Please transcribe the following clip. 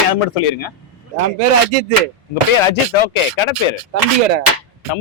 அது மட்டும் சொல்லிருங்க. என் பேரு அஜித். உங்க பேர் அஜித். ஓகே, கடை பேரு? தம்பி கடை.